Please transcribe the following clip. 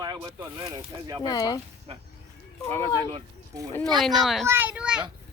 เอาเบิดต้นเลยนะฉันจะเอาไป ไหน ฝากนะเอามาใส่รถปูน มันหน่วยหน่อย ด้วยด้วย